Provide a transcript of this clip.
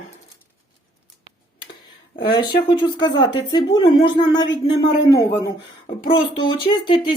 Ще хочу сказати, цибулю можна навіть не мариновану, просто очистити.